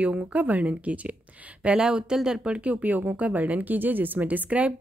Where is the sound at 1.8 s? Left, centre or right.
Centre.